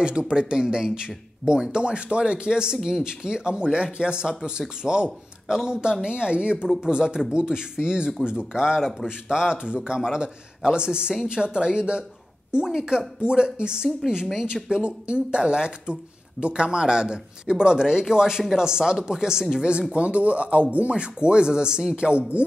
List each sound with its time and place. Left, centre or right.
0.0 s speech: right
12.4 s a sound: right
12.7 s speech: centre
19.9 s speech: right